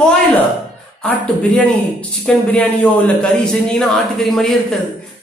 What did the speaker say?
Broiler. ஆட்டு biryani, chicken பிரியாணியோ இல்லை கறி செஞ்சீங்கன்னா ஆட்டுக்கறி மாதிரியே இருக்காது.